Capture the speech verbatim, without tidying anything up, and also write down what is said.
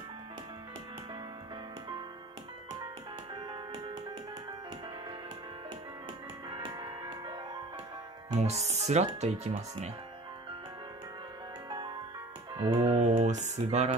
もうスラッといきますね。おー、素晴ら